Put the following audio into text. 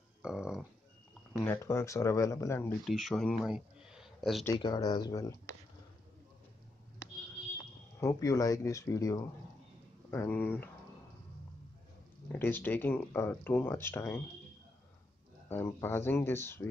Networks are available, and it is showing my SD card as well. Hope you like this video, and it is taking too much time. I am pausing this video.